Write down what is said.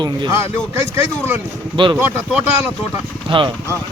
होऊन गेले. हा, काहीच काहीच उरलं नाही. बरोबर. तोटा तोटा आला, तोटा. हा. हा.